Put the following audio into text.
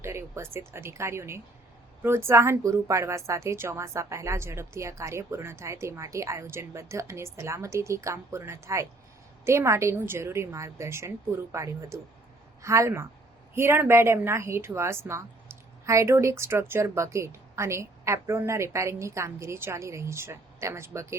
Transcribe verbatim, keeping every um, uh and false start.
કલેક્ટરે ઉપસ્થિત અધિકારીઓને પ્રોત્સાહન પૂરું પાડવા સાથે ચોમાસા પહેલા ઝડપથી આ કાર્ય પૂર્ણ થાય તે માટે આયોજનબદ્ધ અને સલામતીથી કામ પૂર્ણ થાય તે માટેનું જરૂરી માર્ગદર્શન પૂરું પાડ્યું હતું. હાલમાં હિરણ બે ડેમના હેઠવાસમાં hydraulic structure bucket અને એપ્રોનના રિપેરિંગની કામગીરી ચાલી રહી છે, તેમજ બકેટ.